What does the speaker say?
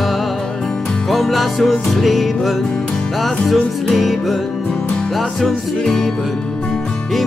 Komm, lass uns leben, lass uns leben, lass uns leben.